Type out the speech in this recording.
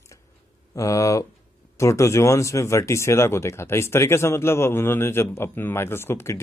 Protozoans में वर्टिसेला को देखा था। इस तरीके से मतलब उन्होंने जब अपने माइक्रोस्कोप की